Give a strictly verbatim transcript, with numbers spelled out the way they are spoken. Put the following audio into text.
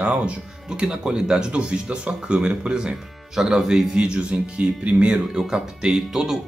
Áudio do que na qualidade do vídeo da sua câmera, por exemplo. Já gravei vídeos em que primeiro eu captei todo